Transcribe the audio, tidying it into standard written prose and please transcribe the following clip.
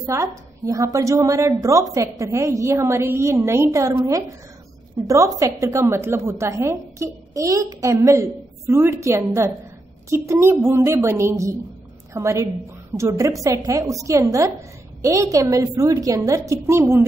साथ यहाँ पर जो हमारा ड्रॉप फैक्टर है ये हमारे लिए नई टर्म है। ड्रॉप फैक्टर का मतलब होता है कि 1 ml fluid के अंदर कितनी बूंदें बनेंगी। हमारे जो ड्रिप सेट है उसके अंदर 1 ml fluid के अंदर कितनी बूंदें।